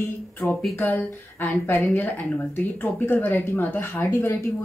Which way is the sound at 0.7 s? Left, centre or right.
Left.